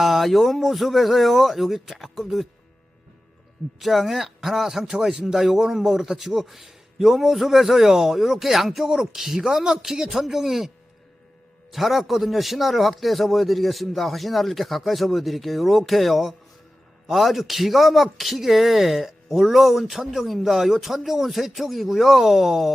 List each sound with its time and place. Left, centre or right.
0.0 s speech: centre
3.8 s a man's voice: centre
11.7 s speech: centre